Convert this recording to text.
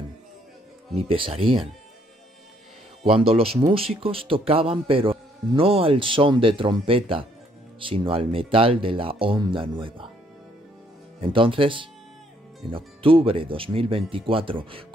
ni pesarían. Cuando los músicos tocaban, pero no al son de trompeta, sino al metal de la onda nueva. Entonces, en octubre de 2024,